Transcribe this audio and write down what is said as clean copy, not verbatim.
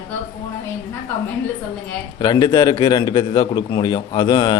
பூனை வேணும்னா கமெண்ட்ல சொல்லுங்க. ரெண்டு தான் இருக்குது, ரெண்டு பேர்த்துக்கு தான் கொடுக்க முடியும். அதுவும்.